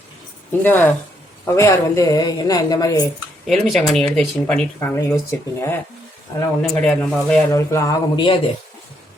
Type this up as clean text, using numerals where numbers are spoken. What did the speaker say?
இந்த ஔவையார் வந்து என்ன இந்த மாதிரி எலுமிச்சங்கனி எடுத்து வச்சுன்னு பண்ணிட்டு இருக்காங்களே யோசிச்சிருப்பீங்க. அதெல்லாம் ஒன்றும் கிடையாது. நம்ம ஔவையார் லெவலுக்குலாம் ஆக முடியாது.